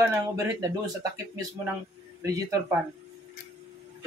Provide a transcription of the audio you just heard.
Ng overheat na doon sa takip mismo ng radiator pan.